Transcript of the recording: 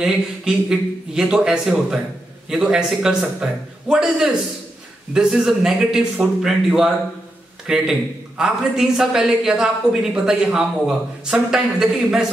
कि ये तो ऐसे होता है, ये तो ऐसे कर सकता है। What is this? This is a negative footprint you are creating. आपने 3 साल पहले किया था, आपको भी नहीं पता ये हार्म होगा। समटाइम देखिए, मैं